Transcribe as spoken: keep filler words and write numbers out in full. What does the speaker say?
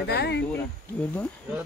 ¿Verdad?